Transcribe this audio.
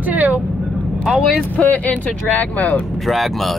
2, always put into drag mode. Drag mode.